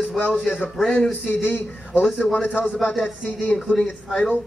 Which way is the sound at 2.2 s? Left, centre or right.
Left.